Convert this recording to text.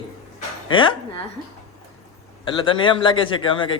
હે? એટલે તને એમ લાગે છે કે અમે કઈ